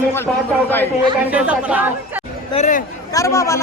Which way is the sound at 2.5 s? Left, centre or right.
Centre.